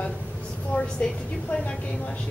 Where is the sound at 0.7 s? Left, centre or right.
Left.